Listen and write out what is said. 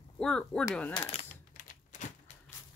We're doing this.